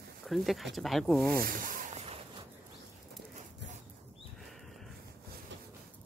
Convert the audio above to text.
그런 데 가지 말고.